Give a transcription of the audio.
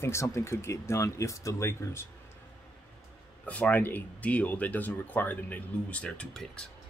Think something could get done if the Lakers find a deal that doesn't require them to lose their two picks.